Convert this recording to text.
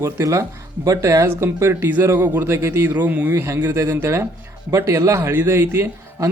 ಗೊತ್ತಿಲ್ಲ. But as compare teaser ಹೋಗೋ ಗುರ್ತೈತಿ ಇದ್ರ ಮೂವಿ ಹೆಂಗಿರ್ತೈತೆ ಅಂತೇಳಿ. ಬಟ್ ಎಲ್ಲ ಹಳಿದ ಐತಿ.